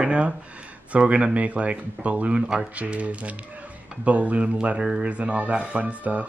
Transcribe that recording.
Right now. So we're gonna make like balloon arches and balloon letters and all that fun stuff.